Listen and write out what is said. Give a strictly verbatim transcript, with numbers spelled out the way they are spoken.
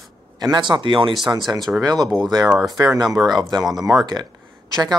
And that's not the only sun sensor available. There are a fair number of them on the market. Check out